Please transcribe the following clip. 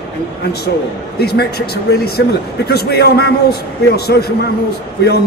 And so on. These metrics are really similar because we are mammals, we are social mammals, we are